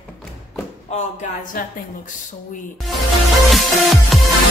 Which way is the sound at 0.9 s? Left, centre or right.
Left.